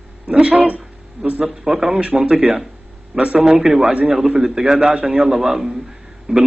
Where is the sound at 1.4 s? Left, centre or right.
Centre.